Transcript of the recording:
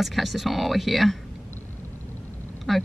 Let's catch this one while we're here.